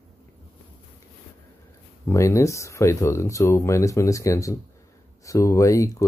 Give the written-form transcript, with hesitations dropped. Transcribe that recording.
Minus 5,000. So minus minus cancel. So y equal.